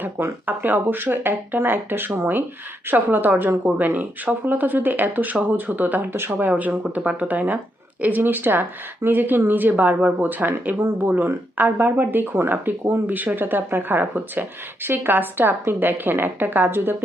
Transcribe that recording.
থাকুন। আপনি অবশ্যই একটা না একটা সময় সফলতা অর্জন করবেনই। সফলতা যদি এত সহজ হতো তাহলে তো সবাই অর্জন করতে পারতো, তাই না? এই জিনিসটা নিজেকে নিজে বারবার বোঝান এবং বলুন, আর বারবার দেখুন আপনি কোন বিষয়টাতে আপনার খারাপ হচ্ছে, সেই কাজটা আপনি দেখেন। একটা কাজ যদি আপনি